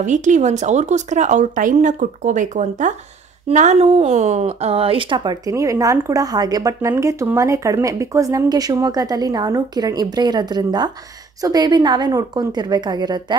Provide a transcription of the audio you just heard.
Weekly once ಅವ್ರಿಗೋಸ್ಕರ ಅವ್ರ ಟೈಮ್ನ ಕೊಟ್ಕೋಬೇಕು ಅಂತ ನಾನು ಇಷ್ಟಪಡ್ತೀನಿ. ನಾನು ಕೂಡ ಹಾಗೆ, ಬಟ್ ನನಗೆ ತುಂಬಾ ಕಡಿಮೆ, because ನಮಗೆ ಶಿವಮೊಗ್ಗದಲ್ಲಿ ನಾನು ಕಿರಣ್ ಇಬ್ಬರೇ ಇರೋದ್ರಿಂದ ಸೊ ಬೇಬಿ ನಾವೇ ನೋಡ್ಕೊತಿರ್ಬೇಕಾಗಿರುತ್ತೆ.